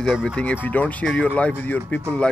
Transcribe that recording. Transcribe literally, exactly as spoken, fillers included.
Everything. If you don't share your life with your people, life.